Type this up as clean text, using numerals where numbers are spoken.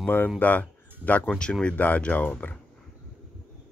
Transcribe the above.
Manda dar continuidade à obra.